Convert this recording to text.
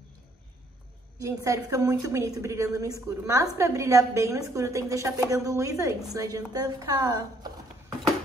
Gente, sério, fica muito bonito brilhando no escuro. Mas pra brilhar bem no escuro, tem que deixar pegando luz antes. Não adianta ficar.